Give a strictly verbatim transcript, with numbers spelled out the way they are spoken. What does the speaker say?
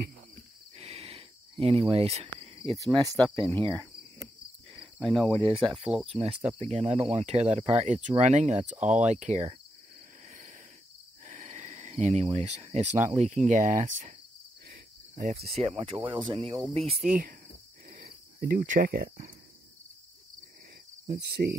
Anyways, it's messed up in here. I know it is. That float's messed up again. I don't want to tear that apart. It's running. That's all I care. Anyways, it's not leaking gas. I have to see how much oil's in the old beastie. I do check it. Let's see.